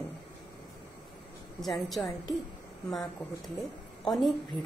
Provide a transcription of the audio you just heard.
ଜାଣିଛ ଆଣ୍ଟି, ମା କହୁଥିଲେ ଅନେକ ଭିଡ଼।